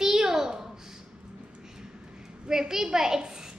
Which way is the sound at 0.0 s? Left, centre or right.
Centre.